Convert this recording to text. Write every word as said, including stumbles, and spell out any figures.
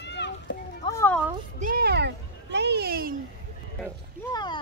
Oh, who's there? Playing. Yeah.